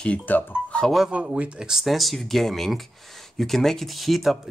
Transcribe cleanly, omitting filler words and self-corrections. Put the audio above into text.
Heat up. However, with extensive gaming, you can make it heat up.